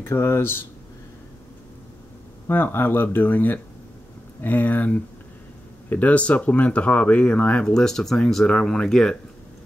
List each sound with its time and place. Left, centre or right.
0.0 s speech: left
2.4 s speech: left; by 9.2 s centre